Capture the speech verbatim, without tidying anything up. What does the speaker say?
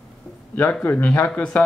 約にひゃくさん。